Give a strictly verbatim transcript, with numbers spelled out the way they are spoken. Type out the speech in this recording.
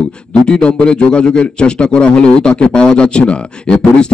দুটি নম্বরে যোগাযোগের চেষ্টা করা হলেও তাকে পাওয়া যাচ্ছে না। এ পরিস্থিতি।